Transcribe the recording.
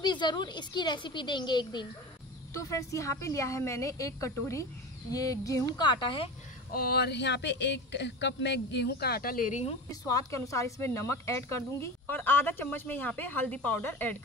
भी ज़रूर इसकी रेसिपी देंगे एक दिन। तो फ्रेंड्स यहाँ पे लिया है मैंने एक कटोरी, ये गेहूं का आटा है और यहाँ पे एक कप मैं गेहूं का आटा ले रही हूँ। स्वाद के अनुसार इसमें नमक ऐड कर दूंगी और आधा चम्मच मैं यहाँ पे हल्दी पाउडर ऐड।